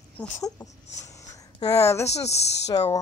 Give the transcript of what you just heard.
Yeah, this is so